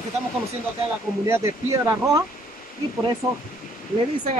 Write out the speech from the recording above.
Estamos conociendo acá en la comunidad de Piedra Roja y por eso le dicen.